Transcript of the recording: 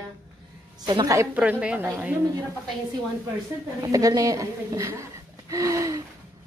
So, naka-apron pa yun. Oh, ayun. Ano, mahirap patayin si 1% pero Matagal na yun. Mahirap.